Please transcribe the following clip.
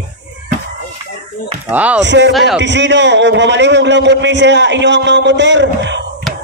Out. Sir Side out. Montesino, ug mamalihog lang po mi sa inyong mga motor.